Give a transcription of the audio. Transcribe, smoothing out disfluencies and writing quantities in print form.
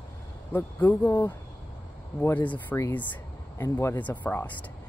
Look, Google what is a freeze and what is a frost.